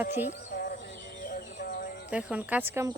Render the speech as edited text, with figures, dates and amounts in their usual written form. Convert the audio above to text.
সাথী। তো এখন কাজ কাম।